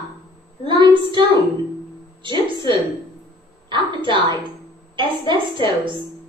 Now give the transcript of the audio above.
Limestone, gypsum, apatite, asbestos.